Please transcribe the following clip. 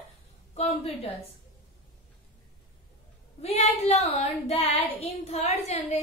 Computers. We had learned that in third generation